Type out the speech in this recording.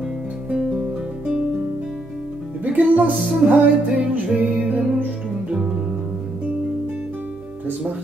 Über Gelassenheit in schweren Stunden, das macht.